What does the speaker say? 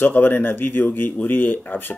Soo qabanaynaa videogii weriye Cabdi.